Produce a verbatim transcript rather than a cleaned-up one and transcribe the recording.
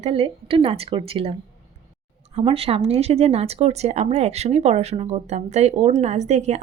তালে একটু নাচ করছিলাম। আমার সামনে এসে যে নাচ করছে, আমরা একসঙ্গেই পড়াশোনা করতাম, তাই ওর নাচ দেখে।